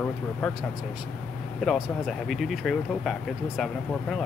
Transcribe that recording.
With rear park sensors. It also has a heavy-duty trailer tow package with 7 and 4-pin.